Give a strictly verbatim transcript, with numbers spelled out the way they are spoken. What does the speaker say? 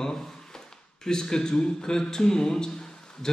Plus que tout, que tout le monde.